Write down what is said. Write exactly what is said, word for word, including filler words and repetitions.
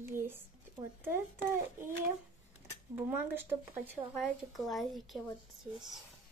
Есть вот это и бумага, чтобы протирать глазики вот здесь.